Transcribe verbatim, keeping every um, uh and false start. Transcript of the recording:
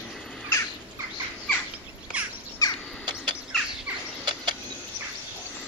(no speech)